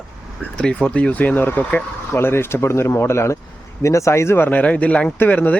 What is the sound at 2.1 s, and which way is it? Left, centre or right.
Speech, left.